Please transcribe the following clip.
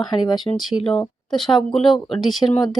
হাঁড়ি বাসন ছিল। তো সবগুলো ডিশের মধ্যে।